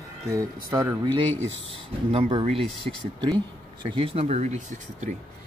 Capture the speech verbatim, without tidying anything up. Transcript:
The starter relay is number relay sixty-three. So here's number relay sixty-three.